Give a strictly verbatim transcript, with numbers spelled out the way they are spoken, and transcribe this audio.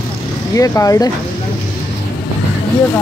ये कार्ड है, ये।